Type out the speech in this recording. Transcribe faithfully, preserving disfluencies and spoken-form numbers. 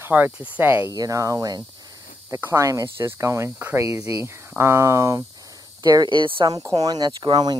Hard to say, you know, and the climate's just going crazy. Um, there is some corn that's growing.